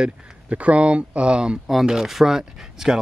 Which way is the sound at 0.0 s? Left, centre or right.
Right.